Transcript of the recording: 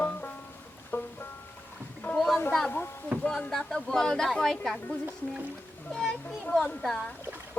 বলদা বুঝছি, বলদা তো বলদা। বলদা কয় কাক বুঝিস না? এ কি বলদা?